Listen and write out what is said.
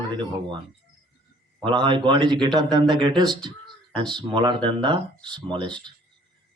তিনি ভগবান। বলা হয়, God is greater than the greatest and smaller than the smallest.